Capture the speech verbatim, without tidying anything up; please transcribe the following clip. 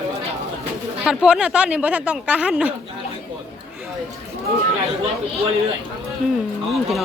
ขัดพ้นน่ะตอนนี้บ่ทันต้องการเนาะ อืมพี่น้อง.